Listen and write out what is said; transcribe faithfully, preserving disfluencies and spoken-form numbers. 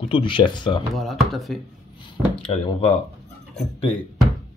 Couteau du chef. Voilà, tout à fait. Allez, on va couper.